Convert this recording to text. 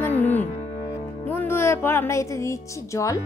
নুন। নুন দেওয়ার পর আমরা এতে দিয়ে দিচ্ছি জল।